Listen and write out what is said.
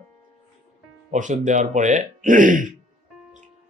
ওষুধ দেওয়ার পরে।